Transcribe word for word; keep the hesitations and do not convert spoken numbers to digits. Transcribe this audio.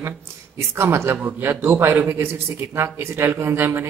इसका मतलब हो गया दो पायरुविक एसिड से कितना एसिटाइल कोएंजाइम बनेगा?